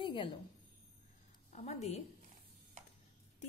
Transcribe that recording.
গেল আমাদের।